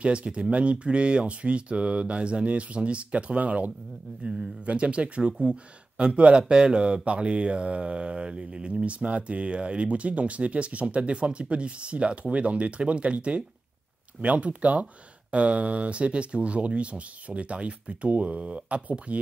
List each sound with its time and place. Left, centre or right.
0.0 s speech: right